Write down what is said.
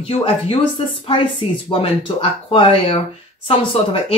You have used this Pisces woman to acquire some sort of an